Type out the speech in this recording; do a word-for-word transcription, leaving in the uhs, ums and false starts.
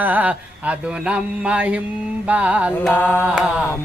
ಅದು ನಮ್ಮ ಹಿಂಬಾಲ.